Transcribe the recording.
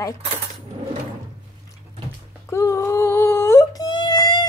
Cookie. Cookie.